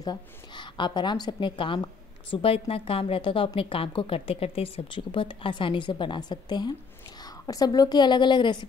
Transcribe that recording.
आप आराम से अपने काम, सुबह इतना काम रहता है तो अपने काम को करते करते इस सब्जी को बहुत आसानी से बना सकते हैं। और सब लोग की अलग अलग रेसिपी।